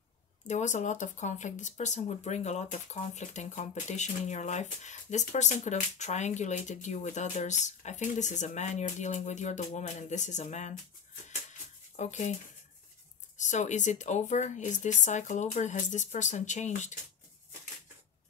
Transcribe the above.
There was a lot of conflict. This person would bring a lot of conflict and competition in your life. This person could have triangulated you with others. I think this is a man you're dealing with. You're the woman and this is a man. Okay. So is it over? Is this cycle over? Has this person changed?